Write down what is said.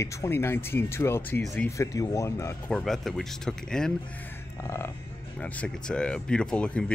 A 2019 2LT Z51 Corvette that we just took in. I just think it's a beautiful looking vehicle.